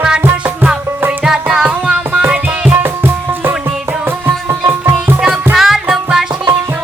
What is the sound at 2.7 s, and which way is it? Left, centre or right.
Music, right.